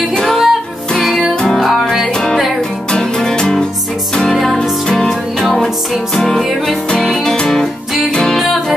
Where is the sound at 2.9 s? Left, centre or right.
Centre.